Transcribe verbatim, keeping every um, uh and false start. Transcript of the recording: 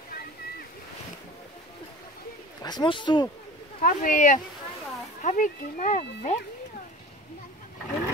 Was musst du? Papi! Papi, geh mal weg!